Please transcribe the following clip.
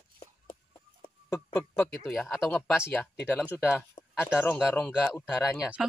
Bek bek bek gitu ya, atau ngebas ya. Di dalam sudah ada rongga-rongga udaranya.